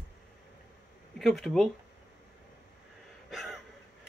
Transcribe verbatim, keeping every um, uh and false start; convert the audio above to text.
You comfortable?